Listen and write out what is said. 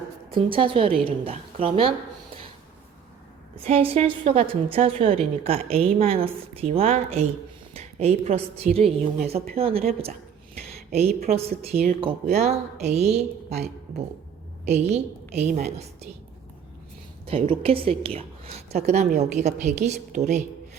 등차 수열을 이룬다. 그러면 세 실수가 등차 수열이니까 a-d와 a, a 플러스 d를 이용해서 표현을 해보자. a 플러스 d일 거고요. a, 뭐 a, a-d. 자, 이렇게 쓸게요. 자, 그 다음에 여기가 120도래.